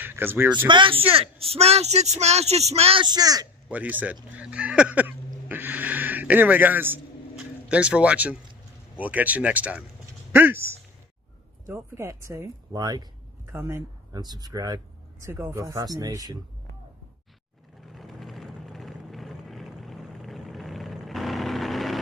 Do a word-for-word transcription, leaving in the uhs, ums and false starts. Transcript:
Because we were too busy. Smash it! Smash it, smash it, smash it! What he said. Anyway, guys, thanks for watching. We'll catch you next time. Peace! Don't forget to like, comment, and subscribe to Go, Fast, Go Fast Nation. Nation.